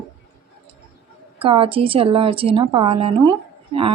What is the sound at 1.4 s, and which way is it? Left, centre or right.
A woman's voice, centre.